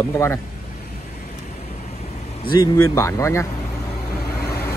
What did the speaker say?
Các bác này. Zin nguyên bản các bác nhá.